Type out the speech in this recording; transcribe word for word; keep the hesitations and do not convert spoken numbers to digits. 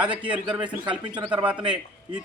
రాజకీయ రిజర్వేషన్ కల్పించిన తర్వాతనే ఈ.